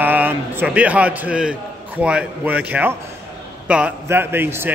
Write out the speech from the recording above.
So a bit hard to quite work out. But that being said,